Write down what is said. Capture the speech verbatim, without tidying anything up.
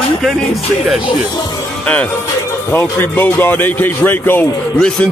You can't even see that shit. Uh, Humphrey Bogart, A K Draco, listen.